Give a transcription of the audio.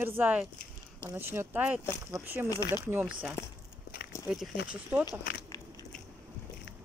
Замерзает, а начнет таять, так вообще мы задохнемся в этих нечистотах.